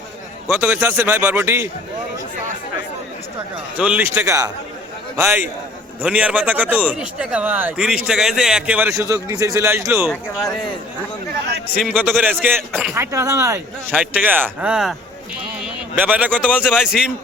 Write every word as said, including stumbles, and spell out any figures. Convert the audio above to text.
কত করে চাচ্ছেন ভাই বরবটি? চল্লিশ টাকা। ভাই ধনিয়ার পাতা কত? তিরিশ টাকা ভাই। তিরিশ টাকা। এই যে একেবারে সুযোগ নিচে চলে আসলো। সিম কত করে আজকে? ষাট টাকা ভাই। ষাট টাকা। হ্যাঁ। ব্যাপারটা কত বলছে ভাই সিম?